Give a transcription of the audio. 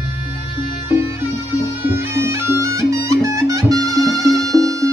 (no speech)